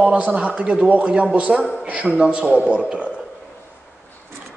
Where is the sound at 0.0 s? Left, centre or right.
Right.